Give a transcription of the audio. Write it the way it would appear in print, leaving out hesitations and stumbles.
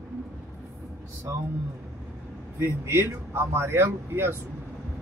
São vermelho, amarelo e azul.